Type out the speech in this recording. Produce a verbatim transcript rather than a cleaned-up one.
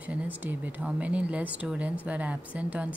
Option is debit. How many less students were absent on